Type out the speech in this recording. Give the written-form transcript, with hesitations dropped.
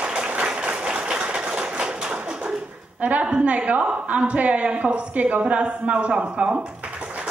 Radnego Andrzeja Jankowskiego wraz z małżonką.